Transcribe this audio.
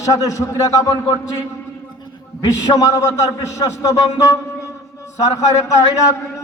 সাথে শুকরিয়া জ্ঞাপন করছি। বিশ্ব মানবতার বিশ্বস্ত বন্ধু সরকারি কায়নাত।